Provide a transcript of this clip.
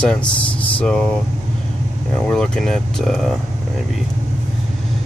Cents. So, you know, we're looking at maybe.